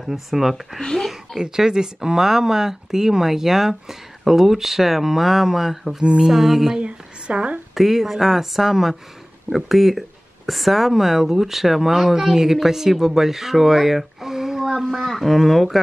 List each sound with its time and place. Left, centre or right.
0.0 s speech: centre
0.7 s speech: centre
1.0 s a sound: centre
1.4 s speech: centre
6.8 s a sound: right
7.7 s speech: centre
14.8 s speech: centre